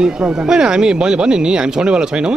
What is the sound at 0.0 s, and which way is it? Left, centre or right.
Speech, centre.